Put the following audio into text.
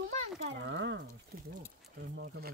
Encara. Ah, hosti, tu. Menys mal que.